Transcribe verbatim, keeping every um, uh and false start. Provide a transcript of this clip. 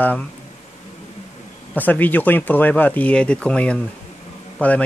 Um, nasa video ko yung pruweba at i-edit ko ngayon para.